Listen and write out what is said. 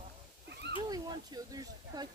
If you really want to, there's like.